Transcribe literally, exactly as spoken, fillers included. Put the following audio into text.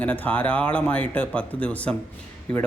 അങ്ങനെ ധാരാളമായിട്ട് പത്ത് ദിവസം ഇവിടെ.